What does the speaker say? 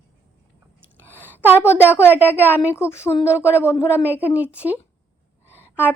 তারপর দেখো এটাকে আমি খুব সুন্দর করে বন্ধুরা মেখে নিচ্ছি। আর